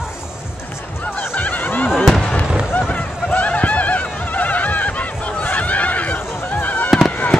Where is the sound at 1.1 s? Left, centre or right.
Left.